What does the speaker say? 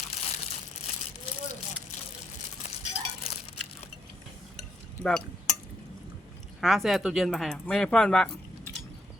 แบบ หาแช่ตู้เย็นมาให้อะไม่ให้พ่อนว่า